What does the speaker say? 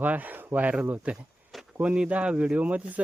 Viral होतं आहे. कोणी 10 व्हिडिओमध्येच.